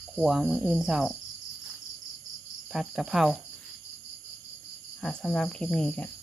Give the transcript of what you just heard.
ขั่วมื้ออื่นเช้า ผัดกะเพราค่ะ สำหรับคลิปนี้ก็